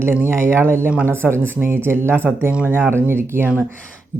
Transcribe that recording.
നീ അയാളല്ലേ മനസ്സറിഞ്ഞ് സ്നേഹിച്ച് എല്ലാ സത്യങ്ങളും ഞാൻ അറിഞ്ഞിരിക്കുകയാണ്.